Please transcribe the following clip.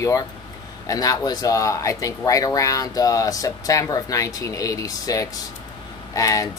York. And that was, I think, right around September of 1986. And